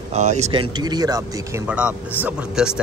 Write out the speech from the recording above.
इसका इंटीरियर आप देखें, बड़ा ज़बरदस्त।